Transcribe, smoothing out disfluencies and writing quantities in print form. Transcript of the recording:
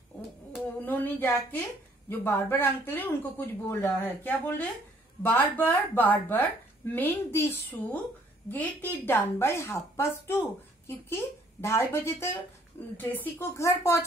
उन्होंने जाके जो बार्बर अंकल है उनको कुछ बोल रहा है। क्या बोल रहे हैं? Barber, barber, mend this shoe, get it done by 2:30, क्योंकि 2:30 बजे तक ट्रेसी को घर पहुंच।